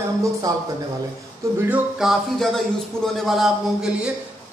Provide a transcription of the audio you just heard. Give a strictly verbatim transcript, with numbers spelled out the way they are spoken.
हम लोग सॉल्व करने वाले हैं। तो वीडियो काफ़ी ज़्यादा यूजफुल होने वाला है आप लोगों के लिए।